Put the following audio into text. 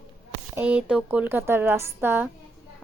এই তো কলকাতার রাস্তা।